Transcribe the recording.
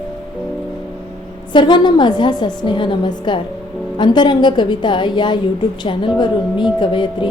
सर्वांना माझा सस्नेह नमस्कार. अंतरंग कविता या यूट्यूब चॅनलवरून मी कवयित्री.